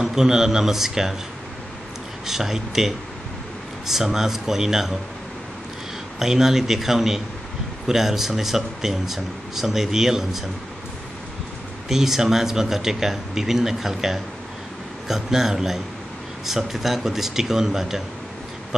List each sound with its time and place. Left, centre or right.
0.0 s speech: centre
2.2 s speech: centre
6.1 s speech: centre
11.9 s speech: centre